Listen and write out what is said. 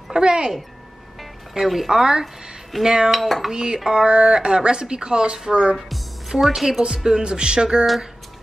Hooray! There we are. Now we are, recipe calls for 4 tablespoons of sugar.